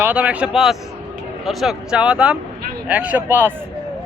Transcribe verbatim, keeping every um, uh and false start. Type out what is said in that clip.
চাওয়া দাম একশো পাঁচ। দর্শক, চাওয়া দাম একশো পাঁচ।